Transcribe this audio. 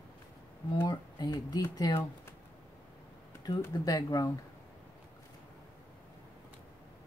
More detail to the background.